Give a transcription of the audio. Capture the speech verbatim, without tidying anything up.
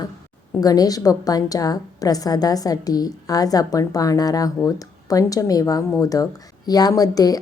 गणेश बाप्पांच्या प्रसादासाठी आज आपण पाहणार आहोत पंचमेवा मोदक. यामध्ये.